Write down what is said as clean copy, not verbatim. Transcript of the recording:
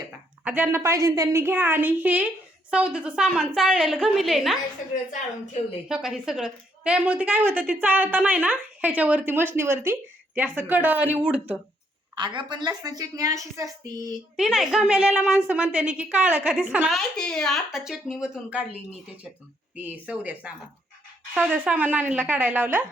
आता. ज्यांना पाहिजे त्यांनी घ्या. आणि हे सौद्याचं सामान चाळलेलं घमिलंय ना, काय सगळं चाळून ठेवलंय. हो का, हे सगळं त्यामुळे ते काय होतं, ते चाळता नाही ना ह्याच्यावरती मशनीवरती, ते असं कड आणि उडतं. अगं पण लसण चटणी अशीच असती. ती नाही घमेल्याला माणसं म्हणते की काळं का दिसणार. नाही, ते आता चटणी वतून काढली मी त्याच्यातून, ती सौद्या सामान. सौद्या सामान नाणीला काढायला लावलं.